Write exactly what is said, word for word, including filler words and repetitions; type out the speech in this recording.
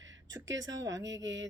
주께서 왕에게.